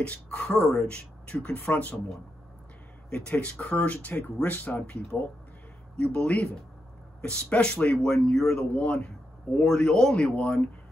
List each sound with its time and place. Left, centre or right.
0.4 s speech: left
3.1 s speech: left
5.1 s a woman's voice: centre